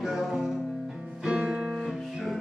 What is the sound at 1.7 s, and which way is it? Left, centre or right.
Music, centre.